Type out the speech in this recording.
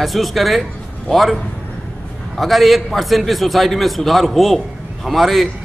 महसूस करे और अगर 1% भी सोसाइटी में सुधार हो हमारे।